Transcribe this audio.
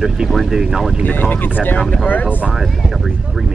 Steve Lindsey acknowledging the call from Capcom Charlie Hobaugh as Discovery's three.